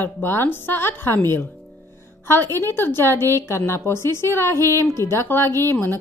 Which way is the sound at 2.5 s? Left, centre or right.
Left.